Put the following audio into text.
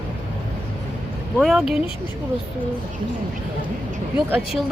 Bayağı genişmiş burası. Açılmamış daha değil mi çok? Yok, açıldı.